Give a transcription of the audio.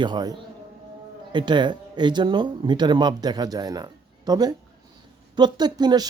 হয়, এটা এই জন্য মিটারে মাপ দেখা যায় না। তবে প্রত্যেক পিনের।